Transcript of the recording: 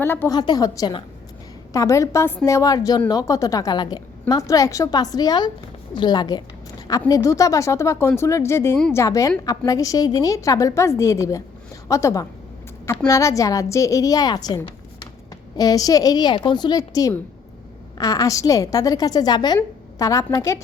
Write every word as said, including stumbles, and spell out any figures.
পোহাতে হচ্ছে না। ট্রাভেল পাস নেওয়ার জন্য কত টাকা লাগে? মাত্র একশো পাঁচ রিয়াল লাগে। আপনি দূতাবাস অথবা কনসুলেট যেদিন যাবেন, আপনাকে সেই দিনই ট্রাভেল পাস দিয়ে দিবে। অথবা আপনারা যারা যে এরিয়ায় আছেন, সে এরিয়ায় কনসুলেট টিম আসলে তাদের কাছে যাবেন, তারা আপনাকে।